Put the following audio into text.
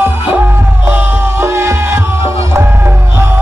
(no speech)